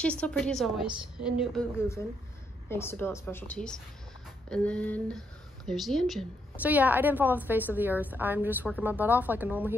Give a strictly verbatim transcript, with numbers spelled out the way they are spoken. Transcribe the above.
She's still pretty as always, and Newt Boot Goofing, thanks to Billet Specialties. And then there's the engine. So yeah, I didn't fall off the face of the earth. I'm just working my butt off like a normal human.